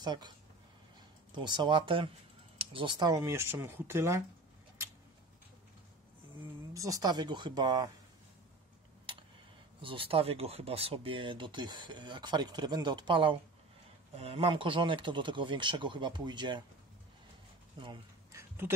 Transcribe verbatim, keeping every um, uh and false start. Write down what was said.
Tak, tą sałatę. Zostało mi jeszcze mchu tyle. Zostawię go chyba Zostawię go chyba sobie do tych akwariów, które będę odpalał. Mam korzonek, to do tego większego chyba pójdzie. No. Tutaj